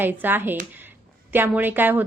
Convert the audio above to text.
आहे. त्यामुळे काय होतं?